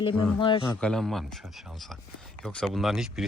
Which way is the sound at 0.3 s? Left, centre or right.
Centre.